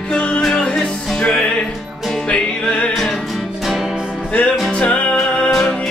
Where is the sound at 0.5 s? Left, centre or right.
Left.